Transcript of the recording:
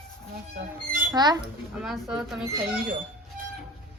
હા. અમાર સર, તમે ખાઈ જો.